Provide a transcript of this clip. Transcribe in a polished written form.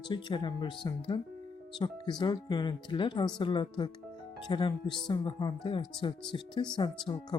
Kerem Bürsin'den çok güzel görüntüler hazırladık. Kerem Bürsin ve Hande Erçel çifti Sen Çal.